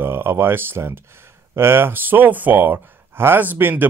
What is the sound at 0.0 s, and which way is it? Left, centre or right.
Speech, right.